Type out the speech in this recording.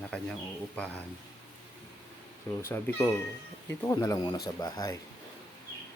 Na kanyang uupahan. So sabi ko, dito ko na lang muna sa bahay.